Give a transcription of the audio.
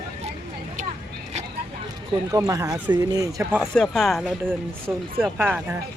คนก็มาหาซื้อนี่ เฉพาะเสื้อผ้าเราเดินโซนเสื้อผ้านะคะ